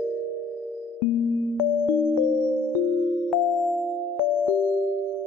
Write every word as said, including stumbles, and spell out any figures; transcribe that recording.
(no speech)